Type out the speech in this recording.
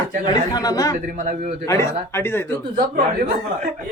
अडीच खाणार ना? तरी मला वेळ होतो. अडीच अडीच आहे तो. तो तुझा प्रॉब्लेम.